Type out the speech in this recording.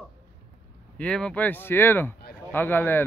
E aí, meu parceiro? Ó, galera.